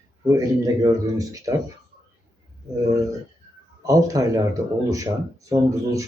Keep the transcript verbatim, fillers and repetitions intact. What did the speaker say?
Bu elimde gördüğünüz kitap e, Altaylar'da oluşan son buzul.